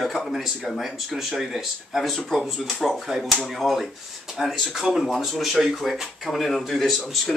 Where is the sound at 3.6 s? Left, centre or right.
Centre.